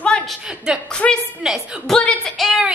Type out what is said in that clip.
Crunch, the crispness, but it's airy.